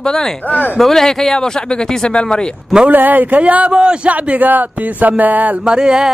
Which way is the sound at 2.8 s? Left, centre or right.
Right.